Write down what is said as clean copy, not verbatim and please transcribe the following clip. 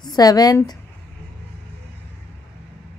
Seventh.